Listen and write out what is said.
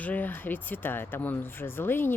Вже відцвітає. Там он вже зелені.